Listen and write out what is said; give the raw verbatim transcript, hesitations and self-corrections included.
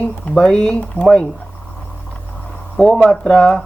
By, ಮೈ. ಓ ಮಾತ್ರ.